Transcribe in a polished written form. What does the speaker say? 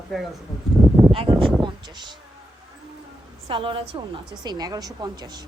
1150 টাকা। 1150। সালোয়ার আছে, ওড়না আছে, সেম 1150।